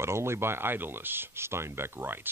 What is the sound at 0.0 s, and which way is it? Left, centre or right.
Speech, right.